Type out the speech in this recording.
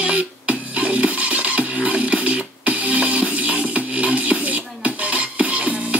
Here's my number.